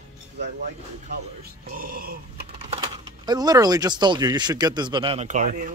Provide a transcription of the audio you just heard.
Because I like the colors. I literally just told you you should get this banana car.